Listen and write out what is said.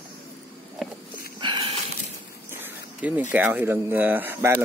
Kiếm miếng kẹo thì lần ba.